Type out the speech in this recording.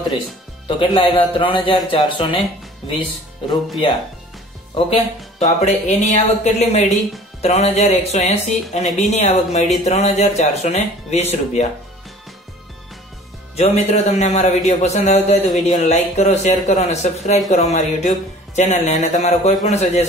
30. તો કેટલા આવ્યા? 3420 રૂપિયા. ઓકે, તો આપણે એની આવક કેટલી મળી? 3180 અને બી ની આવક મળી 3420 રૂપિયા. જો મિત્રો તમને અમારા વિડીયો પસંદ આવતા હોય તો વિડીયોને લાઈક કરો, શેર કરો અને સબસ્ક્રાઇબ કરો અમારી યુટ્યુબ ચેનલને, અને તમારો કોઈ પણ સજેશન.